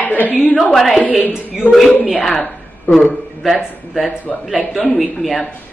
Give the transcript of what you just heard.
You know what I hate? You wake me up. That's what, like, don't wake me up.